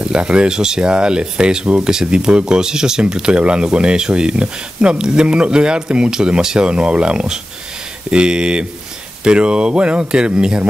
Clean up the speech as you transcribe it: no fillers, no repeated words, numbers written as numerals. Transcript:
Las redes sociales, Facebook, ese tipo de cosas. Yo siempre estoy hablando con ellos y no, de arte mucho, demasiado no hablamos. Pero bueno, que mis hermanos.